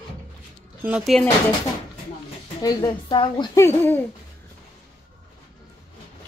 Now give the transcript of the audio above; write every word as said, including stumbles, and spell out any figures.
No tiene el de esta. El desagüe.